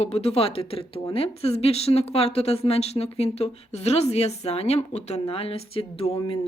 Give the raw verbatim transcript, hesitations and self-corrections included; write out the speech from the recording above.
Побудувати тритони, це збільшену кварту та зменшену квінту, з розв'язанням у тональності до мінору.